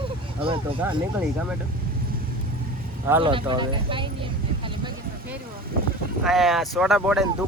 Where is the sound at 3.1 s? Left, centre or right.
Centre.